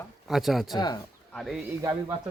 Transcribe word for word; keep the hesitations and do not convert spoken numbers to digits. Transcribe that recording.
আচ্ছা আচ্ছা। হ্যাঁ, আর এই এই গাভীর বাচ্চা।